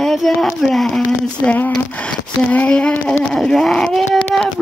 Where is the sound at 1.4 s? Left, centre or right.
Left.